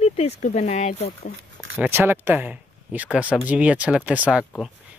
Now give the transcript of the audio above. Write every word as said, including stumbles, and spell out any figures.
भी तो इसको बनाया जाता है। अच्छा लगता है, इसका सब्जी भी अच्छा लगता है साग को।